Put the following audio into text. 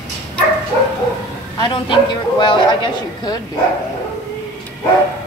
I don't think you're, well, I guess you could be, but.